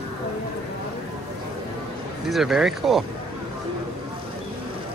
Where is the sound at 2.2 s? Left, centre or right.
Centre.